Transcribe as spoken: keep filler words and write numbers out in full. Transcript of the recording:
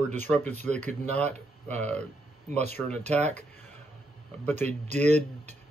Were disrupted, so they could not uh, muster an attack, but they did.